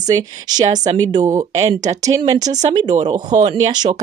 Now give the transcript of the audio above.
Cia Samidoh Entertainment. Samidoh oroho nĩ acoka.